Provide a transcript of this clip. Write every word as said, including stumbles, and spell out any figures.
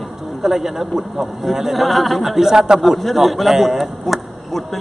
กัลยาณบุตรของแท้เลยนะอภิชาตบุตรของ เวลาบุตร แท้ บุตรบุตรเป็น